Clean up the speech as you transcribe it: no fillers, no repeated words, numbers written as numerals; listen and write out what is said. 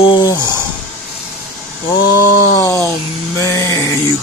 Oh man, you.